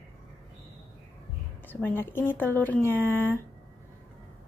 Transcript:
Sebanyak ini telurnya.